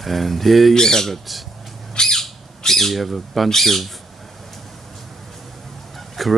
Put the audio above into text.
And here you have it. We have a bunch of